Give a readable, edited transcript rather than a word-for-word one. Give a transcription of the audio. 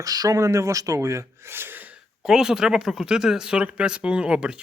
Що мене не влаштовує? Колесо треба прокрутити 45,5 обертів.